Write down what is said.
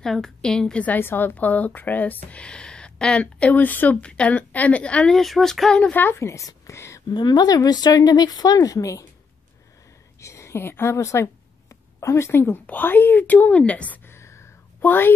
And because I saw Paul Chris, and it was so, and I just was crying of happiness. My mother was starting to make fun of me. I was thinking, why are you doing this? Why